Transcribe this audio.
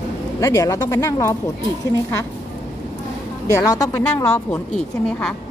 แล้วเดี๋ยวเราต้องไปนั่งรอผลอีกใช่ไหมคะ เดี๋ยวเราต้องไปนั่งรอผลอีกใช่ไหมคะ?